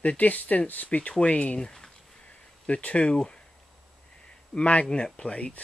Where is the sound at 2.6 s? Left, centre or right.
Left.